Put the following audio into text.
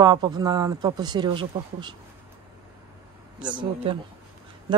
Папа на папу Сережу похож. Я думаю, Супер. Неплохо.